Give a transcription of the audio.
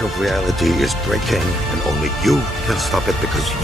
Of reality is breaking, and only you can stop it because